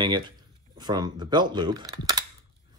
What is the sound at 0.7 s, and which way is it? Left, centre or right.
Speech, centre.